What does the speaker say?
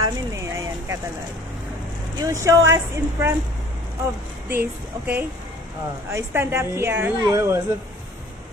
Amin eh. Ayan, Kataloy. You show us in front of this, okay? 啊。 Stand up here. 你以为我是？